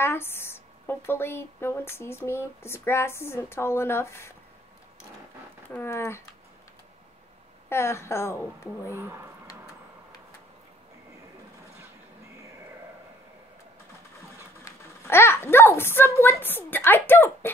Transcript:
Grass. Hopefully no one sees me. This grass isn't tall enough. Oh boy. Ah, no! Someone's... I don't...